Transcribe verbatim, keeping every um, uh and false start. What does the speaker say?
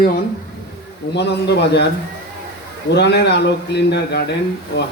উমানন্দ বাজার, কোরআনের আলো কিন্ডার গার্ডেন ও।